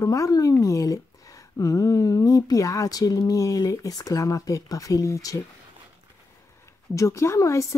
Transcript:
In miele. Mi piace il miele, esclama Peppa felice. Giochiamo a essere.